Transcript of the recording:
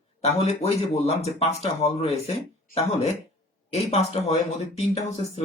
তাহলে ওই যে বললাম যে পাঁচটা হল রয়েছে, তাহলে এই পাঁচটা হলের মধ্যে তিনটা হচ্ছে।